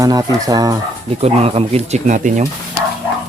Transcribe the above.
Natin sa likod mga kamukil, check natin yung